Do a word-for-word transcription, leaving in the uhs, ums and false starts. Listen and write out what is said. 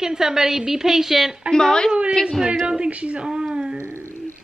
Can somebody be patient? I know who it is, but I don't think she's on.